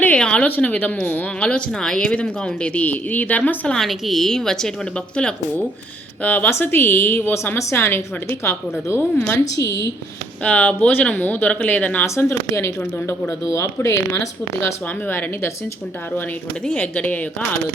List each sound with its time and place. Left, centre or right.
0.2 s a woman's voice: centre
3.8 s a woman's voice: centre
6.2 s speech: left
7.7 s speech: left
9.3 s speech: left
10.4 s speech: left
12.0 s speech: left
14.6 s speech: left
16.6 s speech: left